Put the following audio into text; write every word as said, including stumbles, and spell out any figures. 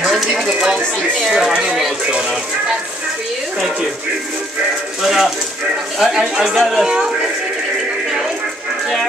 Even the long sleeve shirt. I don't know what's going on. That's for you. Thank you. But uh, I, I, I gotta. Don't take anything, okay? Yeah.